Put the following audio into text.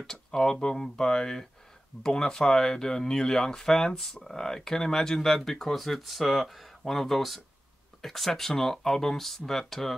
Album by bona fide Neil Young fans. I can imagine that because it's one of those exceptional albums that